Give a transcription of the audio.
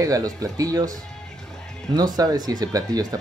Pega los platillos, no sabe si ese platillo está